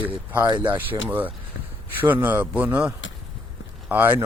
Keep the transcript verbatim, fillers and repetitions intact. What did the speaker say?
Paylaşımı, şunu bunu aynı.